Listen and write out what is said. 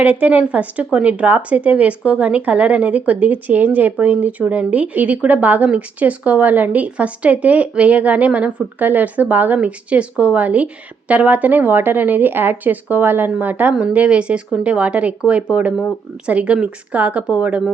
ఇక్కడైతే నేను ఫస్ట్ కొన్ని డ్రాప్స్ అయితే వేసుకోగానే కలర్ అనేది కొద్దిగా చేంజ్ అయిపోయింది చూడండి. ఇది కూడా బాగా మిక్స్ చేసుకోవాలండి. ఫస్ట్ అయితే వేయగానే మనం ఫుడ్ కలర్స్ బాగా మిక్స్ చేసుకోవాలి. తర్వాతనే వాటర్ అనేది యాడ్ చేసుకోవాలన్నమాట. ముందే వేసేసుకుంటే వాటర్ ఎక్కువ అయిపోవడము, సరిగ్గా మిక్స్ కాకపోవడము.